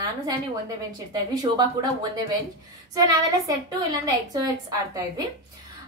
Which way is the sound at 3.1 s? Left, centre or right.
Centre.